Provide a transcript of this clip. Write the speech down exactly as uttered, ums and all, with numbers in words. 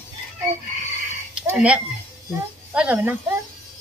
Nè, có rồi mình.